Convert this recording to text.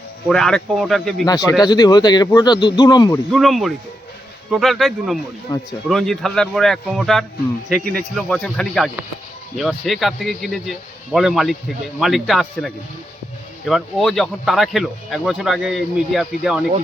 করে আরেক প্রমোটারকে বিক্রি করে। না, সেটা যদি হয়ে থাকে এটা পুরোটা দু নম্বরই। দু নম্বরই তো, টোটালটাই দু নম্বরই। আচ্ছা। রঞ্জিত হালদার বলে এক প্রমোটার, সে কিনেছিল বছর খানিক আগে। এবার সে কার থেকে কিনেছে বলে মালিক থেকে, মালিকটা আসছে না কিন্তু। এবার ও যখন তারা খেলো এক বছর আগে, মিডিয়া ফিডিয়া অনেক।